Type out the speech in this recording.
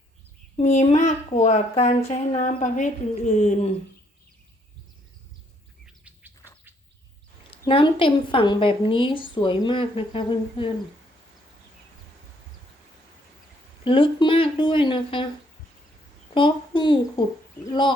มีมากกว่าการใช้น้ำประเภทอื่นๆ น้ำเต็มฝั่งแบบนี้สวยมากนะคะเพื่อนๆ ลึกมากด้วยนะคะ เพราะเพิ่งขุดลอก